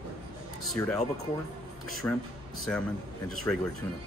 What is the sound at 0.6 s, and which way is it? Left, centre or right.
Speech, centre.